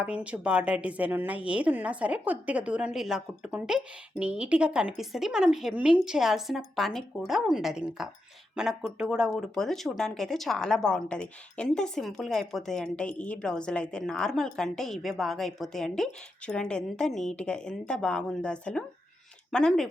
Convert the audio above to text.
Inch border design ఉన్నా ఏది ఉన్నా సరే కొద్దిగా దూరంలో ఇలా కుట్టుకుంటే నీట్గా కనిపిస్తుంది. మనం హెమ్మింగ్ చేయాల్సిన పని కూడా ఉండదు. ఇంకా మన కుట్టు కూడా ఊడిపోదు. చూడడానికైతే చాలా బాగుంటుంది. ఎంత సింపుల్గా అయిపోతాయి అంటే ఈ బ్లౌజులు అయితే నార్మల్ కంటే ఇవే బాగా అయిపోతాయండి. చూడండి ఎంత నీట్గా ఎంత బాగుందో అసలు. మనం.